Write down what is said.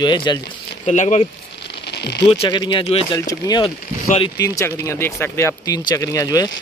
जो है जल, तो लगभग 2 चकरियाँ जो है जल चुकी हैं, और सॉरी 3 चकरियाँ देख सकते हैं आप, 3 चकरियाँ जो है।